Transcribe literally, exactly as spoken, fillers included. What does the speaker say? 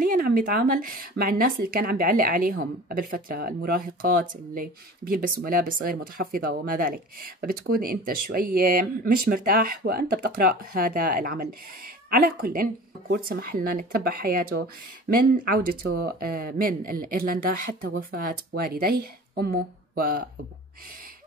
عم يتعامل مع الناس اللي كان عم بيعلق عليهم قبل فترة، المراهقات اللي بيلبسوا ملابس غير متحفظة وما ذلك، فبتكون أنت شوية مش مرتاح وأنت بتقرأ هذا العمل. على كل، كورت سمح لنا نتبع حياته من عودته من إيرلندا حتى وفاة والديه، أمه وأبوه.